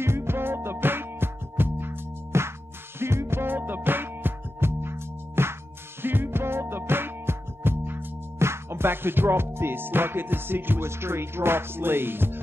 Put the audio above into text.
I'm back to drop this like a deciduous tree drops leaves.